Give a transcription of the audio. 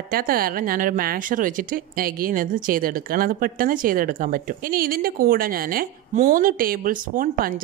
പറ്റാത്ത കാരണം ഞാനൊരു മാഷർ വെച്ചിട്ട് അഗെയിൻ ഇത് ചെയ്തെടുക്കുകയാണ്. അത് പെട്ടെന്ന് ചെയ്തെടുക്കാൻ പറ്റും. ഇനി ഇതിന്റെ കൂടെ ഞാൻ 3 ടേബിൾ സ്പൂൺ.